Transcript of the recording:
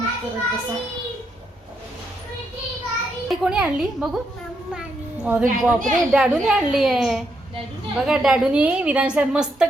करत बसा. कोणी आणली बघू? अरे बापरे, डॅडूने आणली आहे. बघा, डॅडूनी विरांशला मस्त.